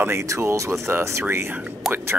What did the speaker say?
Any tools with three quick turn.